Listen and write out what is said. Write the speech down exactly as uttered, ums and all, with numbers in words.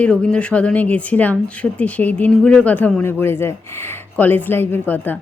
রবীন্দ্র সদনে গেছিলাম, সত্যি সেই দিনগুলোর কথা মনে পড়ে যায়, কলেজ লাইফের কথা।